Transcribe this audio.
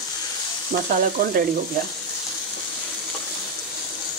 मसाला corn ready हो गया।